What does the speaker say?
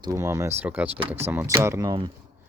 Tu mamy srokaczkę tak samo czarną.